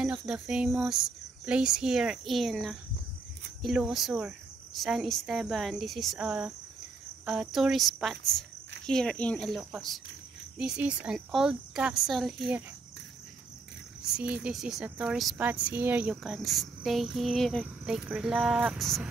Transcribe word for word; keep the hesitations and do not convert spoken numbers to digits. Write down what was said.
One of the famous place here in Ilocos Sur, San Esteban. This is a, a tourist spots here in Ilocos. This is an old castle here. See, this is a tourist spots here. You can stay here, take relax.